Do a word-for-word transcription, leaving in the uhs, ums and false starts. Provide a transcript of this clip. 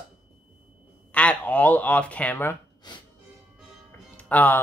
at all off camera. Um.